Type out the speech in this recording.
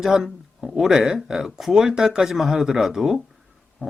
한 올해 9월 달까지만 하더라도